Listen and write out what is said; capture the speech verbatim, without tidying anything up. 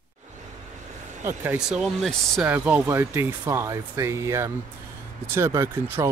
Okay, so on this uh, Volvo D five, the, um, the turbo control